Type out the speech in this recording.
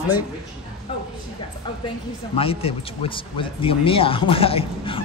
Oh, she got. Oh, thank you so much. Maite, which, Dios mía.